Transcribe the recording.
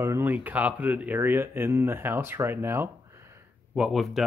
Only carpeted area in the house right now. What we've done.